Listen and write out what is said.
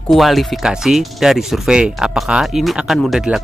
Kualifikasi dari survei. Apakah ini akan mudah dilakukan?